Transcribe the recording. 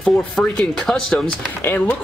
For freaking customs, and look